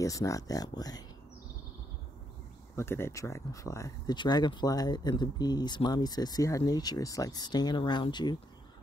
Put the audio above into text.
It's not that way. Look at that dragonfly. The dragonfly and the bees. Mommy says, see how nature is like staying around you?